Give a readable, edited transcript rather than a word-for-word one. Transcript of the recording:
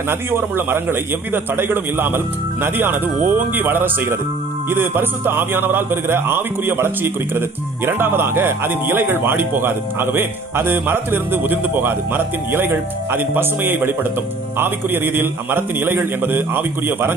நதியோரம் உள்ள மரங்களை எவ்வித தடைகளும் இல்லாமல் நதியானது ஓங்கி வளர செய்கிறது. இது பரிசுத்த ஆவியானவரால் பெறுகிற ஆவிக்குரிய வளர்ச்சியை குறிக்கிறது. இரண்டாவதாக, அதன் இலைகள் வாடி போகாது. ஆகவே அது மரத்திலிருந்து உதிர்ந்து போகாது. மரத்தின் இலைகள் அதன் பசுமையை வெளிப்படுத்தும். ஆவிக்குரிய ரீதியில் மரத்தின் இலைகள் என்பது ஆவிக்குரிய.